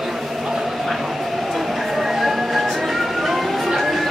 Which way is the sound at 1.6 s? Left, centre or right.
Centre.